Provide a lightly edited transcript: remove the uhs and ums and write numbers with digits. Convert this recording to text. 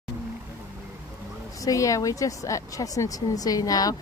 So yeah, we're just at Chessington Zoo now.